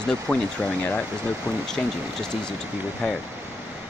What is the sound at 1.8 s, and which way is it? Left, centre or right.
Speech, centre.